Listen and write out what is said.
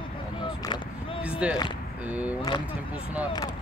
Ondan sonra biz de onların temposuna.